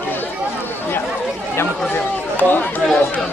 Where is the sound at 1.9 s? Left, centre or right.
Left.